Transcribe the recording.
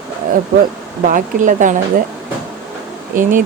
അപ്പോൾ ബാക്കിയുള്ളതാണത്. ഇനി.